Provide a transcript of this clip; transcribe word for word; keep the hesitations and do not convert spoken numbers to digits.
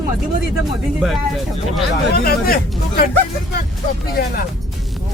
मध्ये मध्ये इथं मध्ये. तो कंटेनर बघ, कॉपी घ्यायला.